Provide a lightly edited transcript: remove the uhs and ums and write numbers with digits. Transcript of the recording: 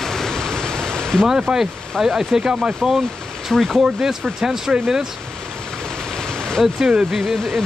Do you mind if I take out my phone to record this for 10 straight minutes? Dude, it'd be